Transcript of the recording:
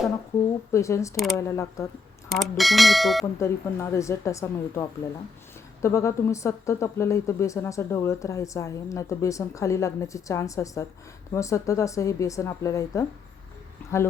खूप पेशन्स ठेवायला लागतात, हात दुखून येतो, पण तरी पण ना रिझल्ट असा मिळतो आपल्याला. तर बघा तुम्ही सतत आपल्याला इथं बेसन असं ढवळत राहायचं आहे, नाहीतर बेसन खाली लागण्याचे चान्स असतात. त्यामुळे सतत असं हे बेसन आपल्याला इथं हलवून.